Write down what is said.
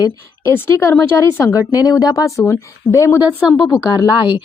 ST कर्मचारी संघटनेने उद्यापासून बेमुदत संप पुकारला आहे.